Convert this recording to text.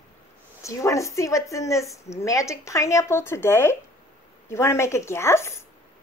Do you want to see what's in this magic pineapple today? You want to make a guess?